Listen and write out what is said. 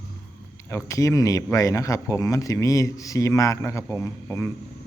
เอาครีมหนีบไว้นะครับผมมันสิมีซีมาร์กนะครับผม